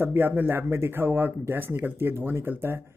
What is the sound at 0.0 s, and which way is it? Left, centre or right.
Speech, right.